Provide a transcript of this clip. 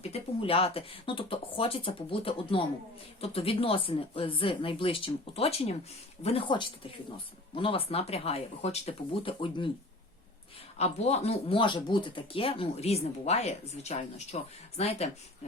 Піти погуляти. Ну, тобто, хочеться побути одному. Тобто відносини з найближчим оточенням, ви не хочете тих відносин. Воно вас напрягає, ви хочете побути одні. Або, ну, може бути таке, ну, різне буває, звичайно, що, знаєте,